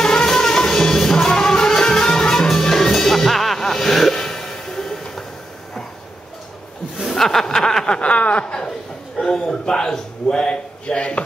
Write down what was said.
Oh, buzz whack, Jack.